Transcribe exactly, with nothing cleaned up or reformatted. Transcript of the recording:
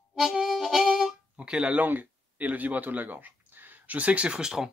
Ok, la langue et le vibrato de la gorge. Je sais que c'est frustrant.